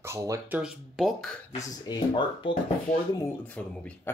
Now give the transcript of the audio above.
Collector's book. This is a art book for the movie.